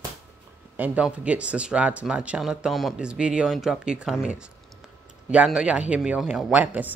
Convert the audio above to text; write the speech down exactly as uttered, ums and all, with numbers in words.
And don't forget to subscribe to my channel, thumb up this video, and drop your comments. Y'all know y'all hear me on here whapping.